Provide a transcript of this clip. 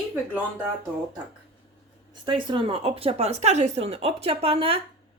I wygląda to tak. Z tej strony mam obciapane, z każdej strony obciapane.